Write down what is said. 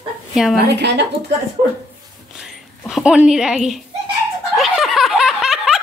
या मामी। खाना पुत करे छोड़। ओन्नी रागी।